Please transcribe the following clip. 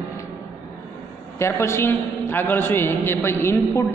ત્યાર પછી આગળ જોઈએ કે ભાઈ, ઇનપુટ.